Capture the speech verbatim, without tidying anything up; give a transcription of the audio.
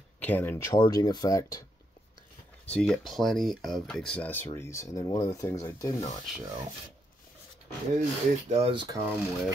Cannon charging effect. So you get plenty of accessories. And then one of the things I did not show is it does come with